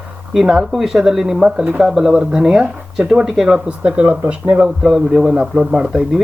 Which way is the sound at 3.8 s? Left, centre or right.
Right.